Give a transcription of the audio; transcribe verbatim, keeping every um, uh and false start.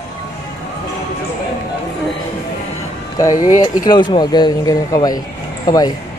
Tayo, i- i-close mo, ganun, yung ganun kamay. Kamay.